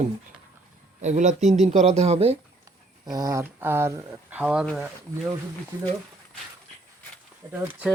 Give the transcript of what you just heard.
এগুলা 3 দিন করাতে হবে। আর আর খাওয়ার ইয়ে ওষুধ দিছিল, এটা হচ্ছে।